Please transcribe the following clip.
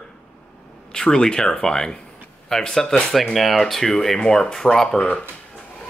Truly terrifying. I've set this thing now to a more proper